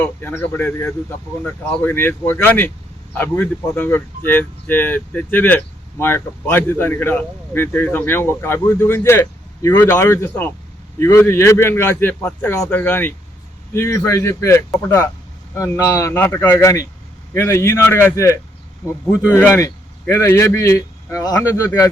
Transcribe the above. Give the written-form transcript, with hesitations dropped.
వెనకబడేది కాదు. తప్పకుండా కాబోయే నియోజకవర్గాన్ని అభివృద్ధి పదంలో తెచ్చేదే మా యొక్క బాధ్యత అని కూడా మేము తెలుస్తాం. మేము ఒక అభివృద్ధి గురించే ఈరోజు ఆలోచిస్తాం. ఈరోజు ఏబిఎన్ రాసే పచ్చ రాతలు కానీ, TV5 చెప్పే కపట నాటకాలు కానీ, లేదా ఈనాడు రాసే బూతులు కానీ, లేదా ఏబి ఆంధ్రజ్యోతి రాసే.